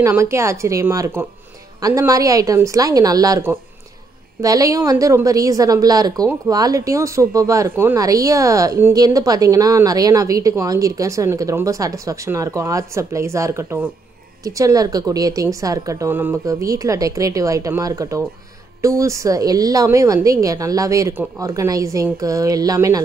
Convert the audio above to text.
நமக்கே ஆச்சரியமாக இருக்கும். அந்த மாதிரி ஐட்டம்ஸ்லாம் இங்கே நல்லாயிருக்கும். விலையும் வந்து ரொம்ப ரீசனபிளாக இருக்கும், குவாலிட்டியும் சூப்பராக இருக்கும். நிறைய இங்கேருந்து பார்த்தீங்கன்னா நிறைய நான் வீட்டுக்கு வாங்கியிருக்கேன். ஸோ எனக்கு இது ரொம்ப சாட்டிஸ்ஃபேக்ஷனாக இருக்கும். ஆர்ட் சப்ளைஸாக இருக்கட்டும், கிச்சனில் இருக்கக்கூடிய திங்ஸாக இருக்கட்டும், நமக்கு வீட்டில் டெக்கரேட்டிவ் ஐட்டமாக இருக்கட்டும், டூல்ஸ் எல்லாமே வந்து இங்கே நல்லாவே இருக்கும். ஆர்கனைசிங்க்கு எல்லாமே நல்லா.